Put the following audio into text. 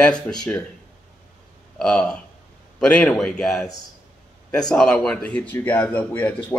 That's for sure. But anyway, guys, that's all I wanted to hit you guys up with. I just